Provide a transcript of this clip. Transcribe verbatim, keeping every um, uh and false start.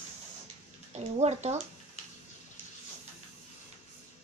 El huerto.